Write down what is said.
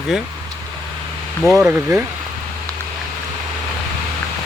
இருக்குது, போர் இருக்குது.